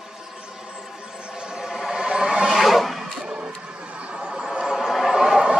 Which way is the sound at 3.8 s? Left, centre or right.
Right.